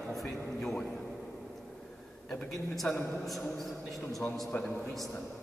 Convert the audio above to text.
Propheten Joel. Er beginnt mit seinem Bußruf nicht umsonst bei den Priestern.